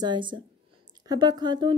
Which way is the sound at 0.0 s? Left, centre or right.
Centre.